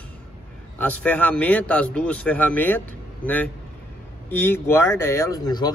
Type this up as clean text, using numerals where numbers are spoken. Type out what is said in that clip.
As ferramentas, as duas ferramentas, né? E guarda elas, não joga.